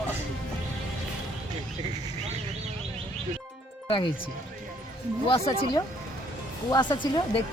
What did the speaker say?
গেছি, কুয়াশা ছিল, কুয়াশা ছিল।